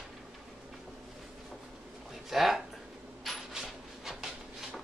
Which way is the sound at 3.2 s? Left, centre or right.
Centre.